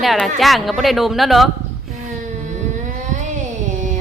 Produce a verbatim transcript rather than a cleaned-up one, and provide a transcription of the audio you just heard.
แล้วล่ะจ้างก็บ่ได้ดมเนาะดอก เอ้ย